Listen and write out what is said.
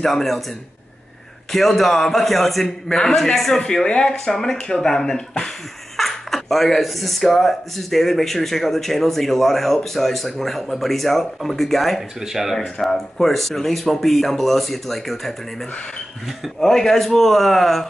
Dom and Elton. Kill Dom, fuck Elton, marry I'm a Jason. necrophiliac, so I'm gonna kill Dom and then. Alright guys, this is Scott, this is David. Make sure to check out their channels. They need a lot of help, so I just like want to help my buddies out. I'm a good guy. Thanks for the shout out, man. Thanks, Todd. Of course, their links won't be down below, so you have to like go type their name in. Alright guys, well,